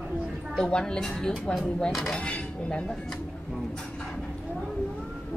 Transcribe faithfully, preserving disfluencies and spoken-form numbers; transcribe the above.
The one Linh used when we went there, remember? Mm.